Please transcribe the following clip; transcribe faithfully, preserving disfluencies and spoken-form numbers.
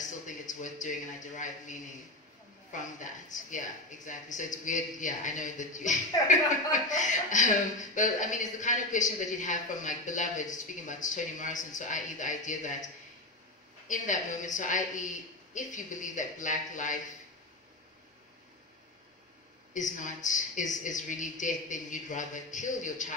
Still think it's worth doing, and I derive meaning from that. Yeah, exactly. So it's weird. Yeah, I know that you. um, but I mean, it's the kind of questions that you'd have from like Beloved, speaking about Toni Morrison. So that is the idea that in that moment, so that is, if you believe that black life is not, is, is really death, then you'd rather kill your child.